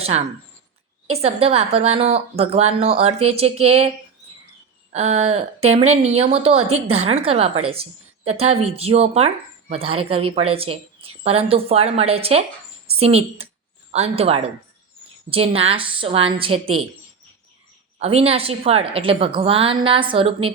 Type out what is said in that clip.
શામ એ શબ્દ વાપરવાનો ભગવાનનો અર્થ એ છે કે તેમણે નિયમો તો અધિક ધારણ કરવા પડે છે તથા વિધિઓ પણ વધારે કરવી પડે છે, પરંતુ ફળ મળે છે સીમિત, અંતવાળું, જે નાશવાન છે તે. અવિનાશી ફળ એટલે ભગવાનના સ્વરૂપની.